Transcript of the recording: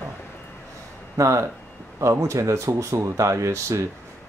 那目前的初速大约是。